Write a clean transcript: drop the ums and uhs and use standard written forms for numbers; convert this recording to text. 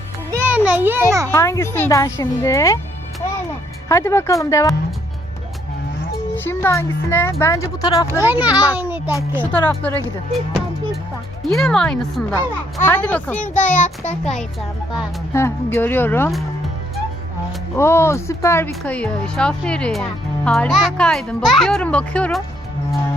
Yine yine. Hangisinden şimdi? Yine. Hadi bakalım devam. Şimdi hangisine? Bence bu taraflara Yine gidin bak. aynı takı. Şu taraflara gidin. Lütfen lütfen. Yine mi aynısından? Evet. Hadi bakalım. Şimdi ayakta kayacağım bak. Heh, görüyorum. Oo, süper bir kayış. Aferin. Harika kaydın. Bakıyorum bakıyorum.